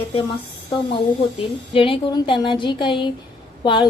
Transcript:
ते मस्त मऊ होतील, जेणेकरून त्यांना जी काही वाळ.